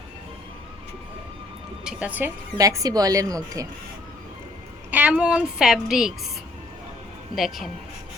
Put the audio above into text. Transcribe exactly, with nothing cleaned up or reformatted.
ঠিক আছে, ব্যাক্সি বয়েলের মধ্যে এমন ফ্যাব্রিক্স দেখেন।